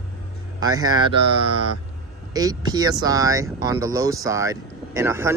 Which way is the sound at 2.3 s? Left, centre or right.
Centre.